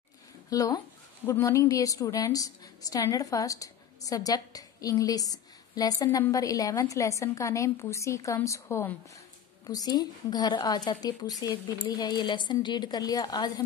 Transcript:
Hello, good morning dear students. Standard first, subject English, lesson number 11th। Lesson का name Pussy comes home. Pussy घर आ जाती है। Pussy एक बिल्ली है। ये लेसन रीड कर लिया। आज हम।